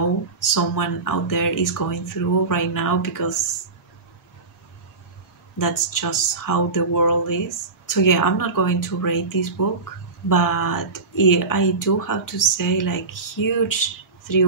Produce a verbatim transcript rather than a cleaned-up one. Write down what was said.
Someone out there is going through right now, because that's just how the world is. So yeah, I'm not going to rate this book, but I do have to say, like, huge three.